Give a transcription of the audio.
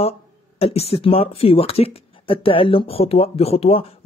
والاستثمار في وقتك، التعلم خطوة بخطوة.